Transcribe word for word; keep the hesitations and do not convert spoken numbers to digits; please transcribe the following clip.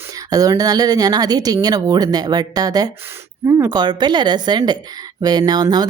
അതുകൊണ്ട് നല്ലൊരു, ഞാൻ ആദ്യമായിട്ട് ഇങ്ങനെ പൂവിടുന്നത് വെട്ടാതെ. കുഴപ്പമില്ല, രസമുണ്ട്. പിന്നെ ഒന്നാമത്.